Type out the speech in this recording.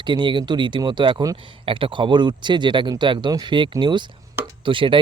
নিয়ে কিন্তু রীতিমতো এখন একটা খবর উঠছে, যেটা কিন্তু একদম ফেক নিউজ। তো সেটাই।